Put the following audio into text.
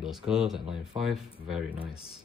Those curves at 9.5, very nice.